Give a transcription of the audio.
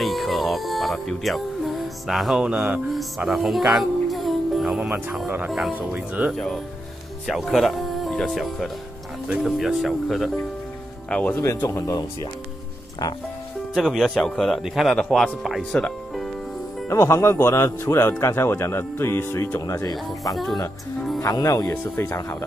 内壳哦，把它丢掉，然后呢，把它烘干，然后慢慢炒到它干熟为止。较小颗的，比较小颗的啊，这个比较小颗的啊，我这边种很多东西啊，这个比较小颗的，你看它的花是白色的。那么皇冠果呢，除了刚才我讲的对于水肿那些有帮助呢，糖尿也是非常好的。